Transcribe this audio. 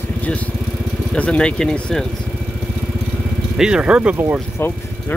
It just doesn't make any sense. These are herbivores, folks. They're